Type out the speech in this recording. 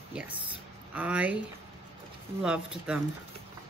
Yes, I loved them.